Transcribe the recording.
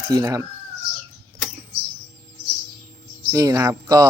ทีนะครับ นี่นะครับก็